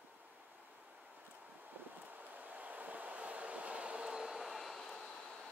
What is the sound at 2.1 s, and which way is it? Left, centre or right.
Train, right.